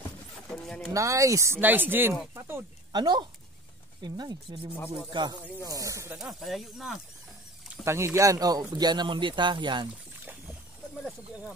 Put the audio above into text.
Nice! Nice, Jin. Patod. Ano? Inay, hindi mo ka. Palayo na. Tangi gian. Oh, gian na mo dita. Yan.